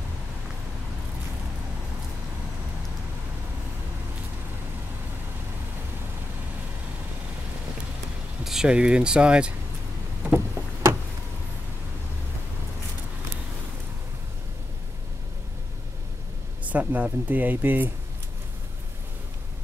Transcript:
And to show you the inside, sat nav and DAB.